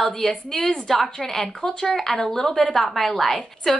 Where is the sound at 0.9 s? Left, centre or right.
Centre.